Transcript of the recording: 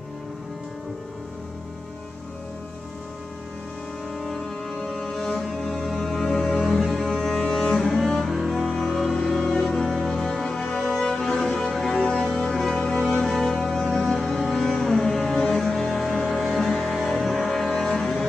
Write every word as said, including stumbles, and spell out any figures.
(no speech)